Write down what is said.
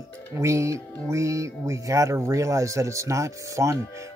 We got to realize that it's not fun.